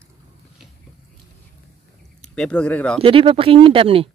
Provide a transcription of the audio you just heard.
Piye, Bro, kira-kira? Jadi Bapak ngidam nih.